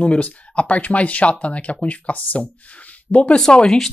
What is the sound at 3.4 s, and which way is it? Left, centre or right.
Speech, centre.